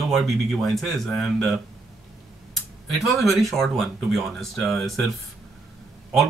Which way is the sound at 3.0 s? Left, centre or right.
Centre.